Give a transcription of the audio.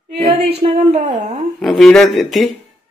Video తీసినా కానీ రాదా? వీడియో తీ.